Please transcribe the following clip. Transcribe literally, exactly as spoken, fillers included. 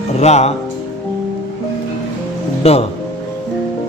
रा ड.